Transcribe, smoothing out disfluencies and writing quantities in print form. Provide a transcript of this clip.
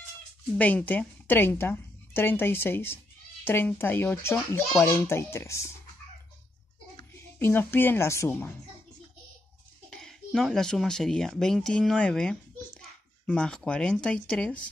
20, 30, 36, 38 y 43. Y nos piden la suma, ¿no? La suma sería 29 más 43.